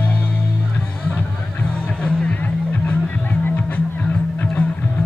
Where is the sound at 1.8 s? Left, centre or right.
Left.